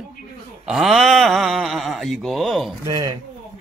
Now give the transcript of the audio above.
이거. 네.